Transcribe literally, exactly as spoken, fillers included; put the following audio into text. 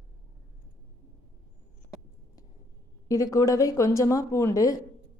இது கூடவே கொஞ்சமாக பூண்டு.